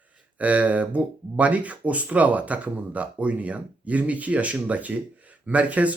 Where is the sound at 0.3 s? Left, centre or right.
Right.